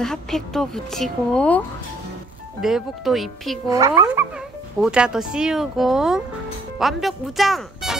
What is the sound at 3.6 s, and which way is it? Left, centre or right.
Speech, centre.